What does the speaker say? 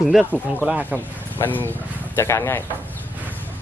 ถึงเลือกปลูกแพงโกล่าครับ มันจัดการง่าย